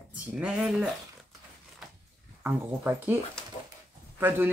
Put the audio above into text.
Actimel, un gros paquet. Pas donné.